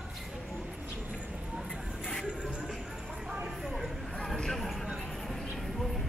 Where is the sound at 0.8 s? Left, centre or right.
Right.